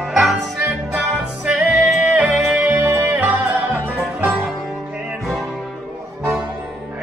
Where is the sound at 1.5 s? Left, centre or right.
Centre.